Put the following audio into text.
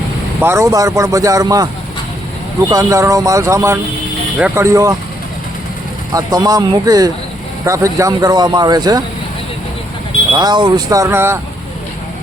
બારોબાર પણ બજારમાં દુકાનદારનો માલ સામાન, રેકડીઓ આ તમામ મૂકી ટ્રાફિક જામ કરવામાં આવે છે. રાણાવાવ વિસ્તારના.